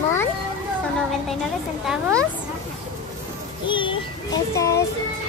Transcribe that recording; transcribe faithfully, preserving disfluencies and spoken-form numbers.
Son noventa y nueve centavos. Y este es.